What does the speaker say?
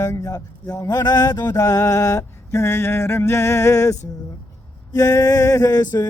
능력 영원하도다. 그 이름 예수 예수.